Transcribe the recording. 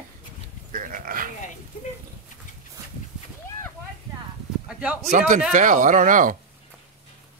Yeah. Something fell. I don't know.